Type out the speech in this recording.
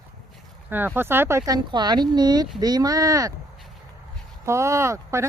พอซ้ายไปกันขวานิดๆดีมาก พอไปทาง